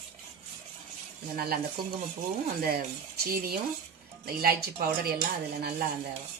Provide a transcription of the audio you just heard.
இந்த நல்லா அந்த குங்குமப்பூவும் அந்த சீனியும் இந்த இலாய்ச்சி பவுடர் எல்லாம் அதில் நல்லா அந்த